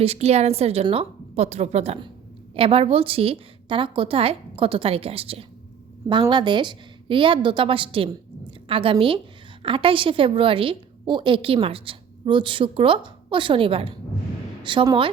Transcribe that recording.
Police ক্লিয়ারেন্সের জন্য পত্র প্রদান। এবার বলছি তারা কোথায় কত তারিখে আসছে। বাংলাদেশ রিয়াদ দূতাবাস টিম আগামী 28শে ফেব্রুয়ারি ও 1ই মার্চ, রোজ শুক্র ও শনিবার, সময়।